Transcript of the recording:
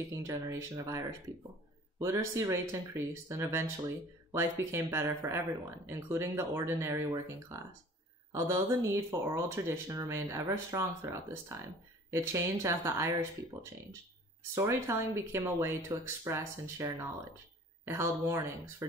Generation of Irish people. Literacy rates increased, and eventually, life became better for everyone, including the ordinary working class. Although the need for oral tradition remained ever strong throughout this time, it changed as the Irish people changed. Storytelling became a way to express and share knowledge. It held warnings for